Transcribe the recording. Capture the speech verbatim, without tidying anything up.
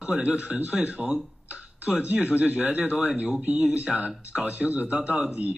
或者就纯粹从做技术就觉得这东西牛逼，就想搞清楚到到底。